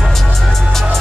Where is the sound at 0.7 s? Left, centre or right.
Centre.